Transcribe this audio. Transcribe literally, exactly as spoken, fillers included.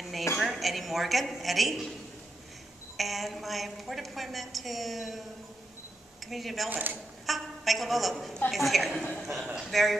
Neighbor, Eddie Morgan. Eddie. And my board appointment to Community Development, ah, Mike Lavolo is here. Very